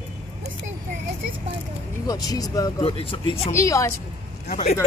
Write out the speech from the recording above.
What's this? Is this burger? You got cheeseburger. Eat some. Eat your ice cream. How about you go?